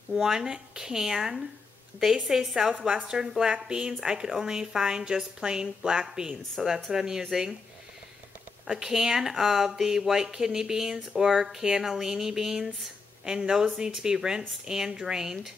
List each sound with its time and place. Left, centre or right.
0.1 s speech: centre
8.6 s speech: centre